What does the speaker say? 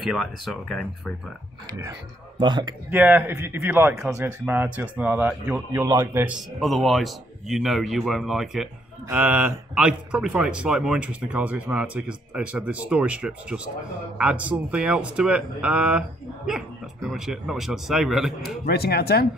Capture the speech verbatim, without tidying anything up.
If you like this sort of game before you play it. Yeah. Mark? Yeah, if you if you like Cards Against Humanity or something like that, you'll you'll like this. Otherwise, you know you won't like it. Uh, I probably find it slightly more interesting than Cards Against Humanity because, as I said, the story strips just add something else to it. Uh, yeah, that's pretty much it. Not much else to say, really. Rating out of ten?